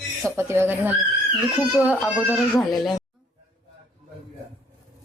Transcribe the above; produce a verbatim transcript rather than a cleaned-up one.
चपाती वगैरे झाली, म्हणजे खूप अगोदरच झालेलं आहे.